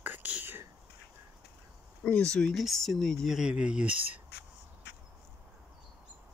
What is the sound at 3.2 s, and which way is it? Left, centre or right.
Speech, centre.